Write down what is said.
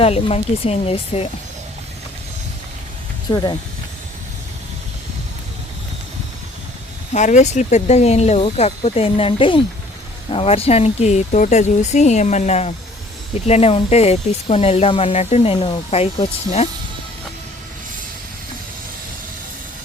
Monkeys ఏం చేస్తే చూడండి. హార్వెస్ట్లు పెద్దగా ఏం లేవు, కాకపోతే ఏంటంటే వర్షానికి తోట చూసి ఏమన్నా ఇట్లనే ఉంటే తీసుకొని వెళ్దాం అన్నట్టు నేను పైకి వచ్చిన.